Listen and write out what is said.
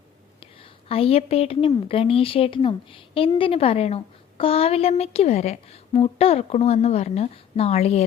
അയ്യപ്പേട്ടനും ഗണേശേട്ടനും എന്തിനു പറയണു, കാവിലമ്മയ്ക്ക് വരെ മുട്ട ഇറക്കണു എന്ന് പറഞ്ഞ് നാളികേരം.